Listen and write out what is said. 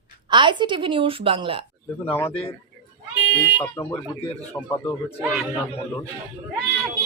ICTV news Bangla. দেখুন, আমাদের এই 7 নম্বর বুথের সম্পাদক হচ্ছে রবীন্দ্রনাথ মণ্ডল।